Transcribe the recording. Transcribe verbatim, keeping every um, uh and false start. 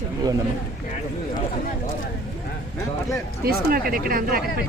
ఇవ్వండి. తీసుకున్నారు కదా ఇక్కడ అందరూ అక్కడ.